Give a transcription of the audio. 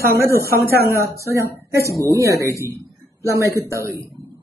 空，咱就空唱啊，所以讲，彼是无影的代志，咱莫去倒伊。